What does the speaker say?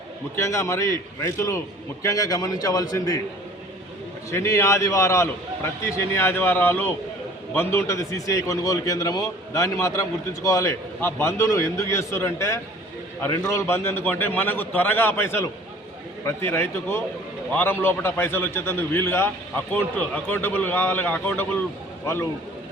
ముఖ్యంగా మరి రైతులు ముఖ్యంగా గమనించవలసింది, శని ఆదివారాలు, ప్రతి శని ఆదివారాలు బంద్ ఉంటుంది సిసిఐ కొనుగోలు కేంద్రము. దాన్ని మాత్రం గుర్తుంచుకోవాలి. ఆ బంద్ను ఎందుకు చేస్తారంటే, ఆ 2 రోజులు బంద్ ఎందుకంటే మనకు త్వరగా పైసలు, ప్రతి రైతుకు వారం లోపల పైసలు వచ్చేందుకు వీలుగా అకౌంటబుల్ కావాలి. అకౌంటబుల్ వాళ్ళు.